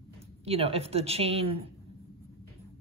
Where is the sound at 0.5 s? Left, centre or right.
Centre.